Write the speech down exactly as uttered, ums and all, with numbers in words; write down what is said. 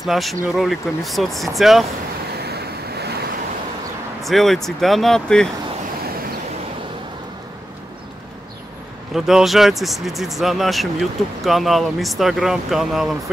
Нашими роликами в соцсетях. Делайте донаты. Продолжайте следить за нашим YouTube каналом, Instagram каналом.